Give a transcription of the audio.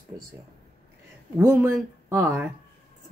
Brazil. Women are.